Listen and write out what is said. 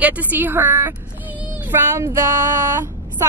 Get to see her from the